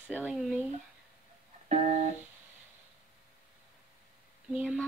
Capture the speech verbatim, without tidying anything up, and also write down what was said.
Silly me. Me and my